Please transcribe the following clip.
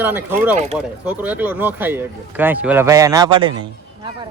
છોકરાને ખવડાવવો પડે, છોકરો એકલો ન ખાઈ શકે. કઈ છે ઓલા ભાઈ આ ના પાડે ને.